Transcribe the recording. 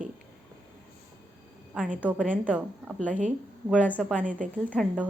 आणि तोपर्यंत आपलं हे गुळाचं पाणी देखील थंड.